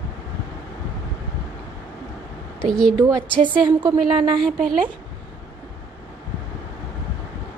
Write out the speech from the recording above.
तो ये डो अच्छे से हमको मिलाना है पहले।